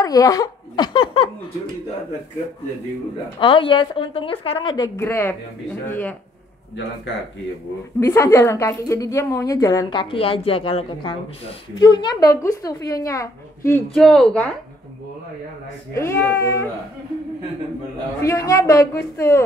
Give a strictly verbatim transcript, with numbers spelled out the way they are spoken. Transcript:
Ya. Muncul itu ada Grab, jadi udah. Oh yes, untungnya sekarang ada Grab. Yang bisa iya. Jalan kaki ya, Bu. Bisa jalan kaki, jadi dia maunya jalan kaki aja kalau ke kantor. View-nya bagus tuh, view-nya. Hijau kan? Bola ya, live ya. Iya. Bola. View-nya bagus tuh.